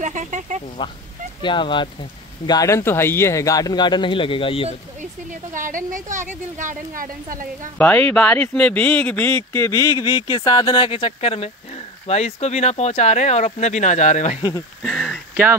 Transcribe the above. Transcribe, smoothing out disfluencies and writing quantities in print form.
वाह क्या बात है, गार्डन तो है ही है, गार्डन गार्डन नहीं लगेगा ये तो इसीलिए तो गार्डन में तो आगे दिल गार्डन गार्डन सा लगेगा। भाई बारिश में भीग भीग के साधना के चक्कर में भाई इसको भी ना पहुंचा रहे हैं और अपने भी ना जा रहे हैं भाई। क्या।